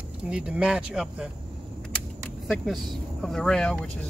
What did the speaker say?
You need to match up the thickness of the rail, which is